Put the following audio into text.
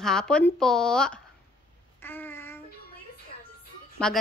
Hapon po.